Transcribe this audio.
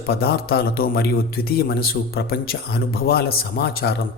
పదార్థాలతో మరియు ద్వితీయ మనసు ప్రపంచ అనుభవాల సమాచారం.